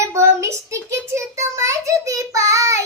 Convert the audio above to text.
দেব মিষ্টি কিছু তোমায় যদি পাই।